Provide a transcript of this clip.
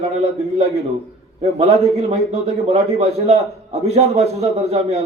आणायला दिल्लीला गेलो, ते मला देखील माहित नव्हतं की मराठी भाषेला अभिजात भाषेचा दर्जा मिळाला.